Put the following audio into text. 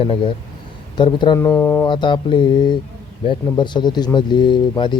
नगर. तर मित्रांनो, आता आपली बॅच नंबर 37मधली मादी.